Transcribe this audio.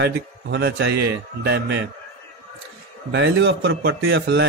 होना चाहिए डैम में। Value of property of land.